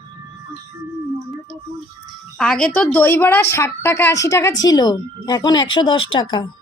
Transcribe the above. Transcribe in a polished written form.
আগে তো দই বড়া 60 টাকা 80 টাকা ছিল, এখন 110 টাকা।